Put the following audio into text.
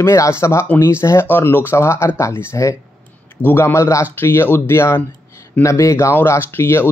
में राज्यसभा 19 है और लोकसभा 48 है। गुगामल राष्ट्रीय उद्यान, नबेगांव राष्ट्रीय